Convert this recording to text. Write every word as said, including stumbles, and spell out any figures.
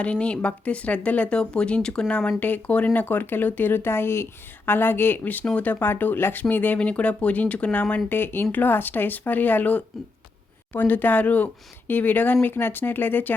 వారిని భక్తి శ్రద్ధలతో పూజించుకున్నామంటే కోరిన కోరికలు తీరుతాయి. అలాగే విష్ణువుతో పాటు లక్ష్మీదేవిని కూడా పూజించుకున్నామంటే ఇంట్లో అష్టైశ్వర్యాలు పొందుతారు. ఈ వీడియో కానీ మీకు నచ్చినట్లయితే.